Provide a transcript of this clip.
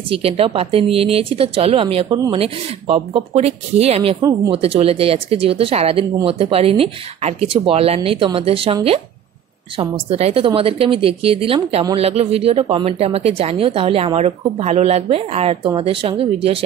চিকেনটাও পাতে নিয়ে নিয়েছি। তো চলো আমি এখন মানে গপ গপ করে খেয়ে আমি এখন ঘুমোতে চলে যাই। আজকে যেহেতু সারাদিন ঘুমোতে পারিনি, আর কিছু বলার নেই তোমাদের সঙ্গে। সমস্তটাই তো তোমাদেরকে আমি দেখিয়ে দিলাম। কেমন লাগলো ভিডিওটা কমেন্টে আমাকে জানিও, তাহলে আমারও খুব ভালো লাগবে। আর তোমাদের সঙ্গে ভিডিও।